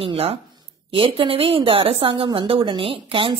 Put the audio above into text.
ஏற்கனவே இந்த அரசாங்கம் வந்தவுடனே.